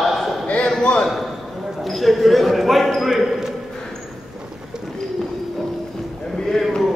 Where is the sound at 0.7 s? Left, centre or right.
Centre.